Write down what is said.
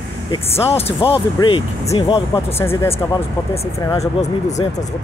Exhaust Valve Brake, desenvolve 410 cavalos de potência e frenagem a 2.200.